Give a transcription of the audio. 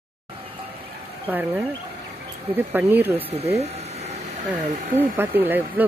பாருங்கள், இது பன்னீர் ரோஸ். இது பூ பார்த்தீங்களா எவ்வளோ